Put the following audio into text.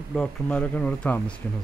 ഡോക്ടർമാരൊക്കെയാണ് ഇവിടെ താമസിക്കുന്നത്.